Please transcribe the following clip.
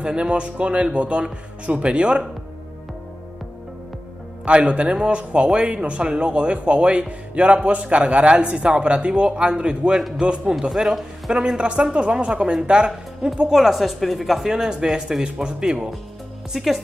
Encendemos con el botón superior. Ahí lo tenemos, Huawei, nos sale el logo de Huawei y ahora pues cargará el sistema operativo Android Wear 2.0, pero mientras tanto os vamos a comentar un poco las especificaciones de este dispositivo. Sí que es